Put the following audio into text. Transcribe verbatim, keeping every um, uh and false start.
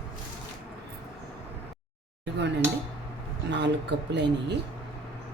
ఇదిగోనండి, నాలుగు కప్పులు అయినాయి.